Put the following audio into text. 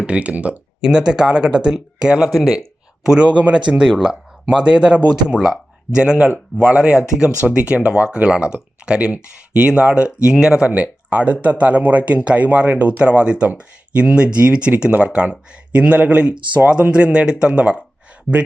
ഇട്ടിരിക്കുന്നത്. ഇന്നത്തെ കാലഘട്ടത്തിൽ കേരളത്തിന്റെ പുരോഗമന ചിന്തയുള്ള മതേതര ബോധ്യമുള്ള ജനങ്ങൾ വളരെയധികം ശ്രദ്ധിക്കേണ്ട വാക്കുകളാണത്. കാര്യം ഈ നാട് ഇങ്ങനെ തന്നെ അടുത്ത തലമുറയ്ക്കും കൈമാറേണ്ട ഉത്തരവാദിത്തം ഇന്ന് ജീവിച്ചിരിക്കുന്നവർക്കാണ്. ഇന്നലകളിൽ സ്വാതന്ത്ര്യം നേടിത്തന്നവർ.